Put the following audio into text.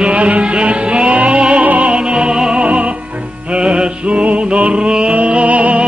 Quedarse sola es un horror.